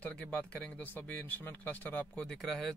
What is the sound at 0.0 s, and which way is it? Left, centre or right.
Speech, centre.